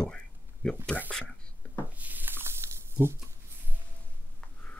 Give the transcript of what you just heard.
Your breakfast. Boop.